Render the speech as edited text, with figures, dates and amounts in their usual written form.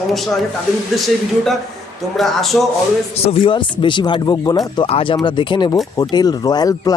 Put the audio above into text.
সমস্যা আছে, তাদের উদ্দেশ্যে এই ভিডিওটা। তোমরা আসো always. So viewers, বেশি ভাট বকবো না। তো আজ আমরা দেখে নেব হোটেল রয়্যাল।